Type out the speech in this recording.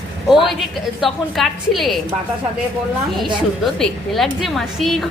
ওই যে তখন কাটছিলে। বাতাসা দিয়ে করলাম। কি সুন্দর দেখতে লাগছে মাসি।